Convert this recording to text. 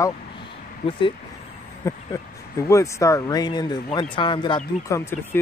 Out with it. It would start raining the one time that I do come to the field.